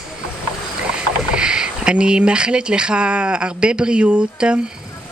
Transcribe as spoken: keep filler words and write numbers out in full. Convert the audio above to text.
אני מאחלת לך הרבה בריאות.